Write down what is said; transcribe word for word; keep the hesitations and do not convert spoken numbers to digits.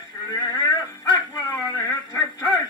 You hear? That's what I want to hear. Temptation.